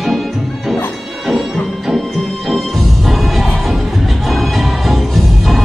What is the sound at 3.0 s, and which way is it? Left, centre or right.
Music, centre.